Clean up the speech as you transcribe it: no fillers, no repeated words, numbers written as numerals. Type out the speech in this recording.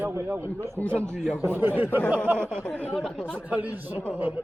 공산주의하고. 스탈린식.